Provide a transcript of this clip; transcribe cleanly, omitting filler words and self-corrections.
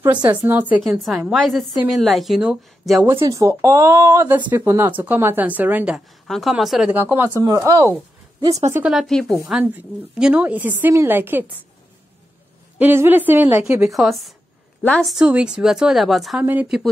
Process now taking time? Why is it seeming like, you know, they are waiting for all these people now to come out and surrender and come out so that they can come out tomorrow? Oh, these particular people. And, you know, it is seeming like it. It is really seeming like it because last 2 weeks we were told about how many people.